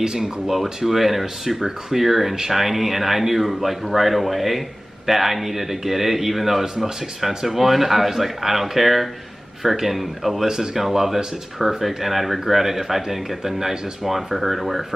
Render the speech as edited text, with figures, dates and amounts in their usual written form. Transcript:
Amazing glow to it, and it was super clear and shiny, and I knew like right away that I needed to get it, even though it was the most expensive one. I was like, I don't care. Freaking Alyssa's gonna love this. It's perfect, and I'd regret it if I didn't get the nicest one for her to wear.